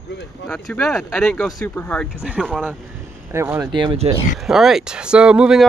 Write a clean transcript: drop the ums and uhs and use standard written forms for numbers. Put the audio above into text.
Not too bad. I didn't go super hard because I didn't want to damage it. All right, so moving on.